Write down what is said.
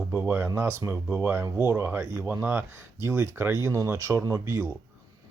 Вбиває нас, ми вбиваємо ворога, і вона ділить країну на чорно-білу.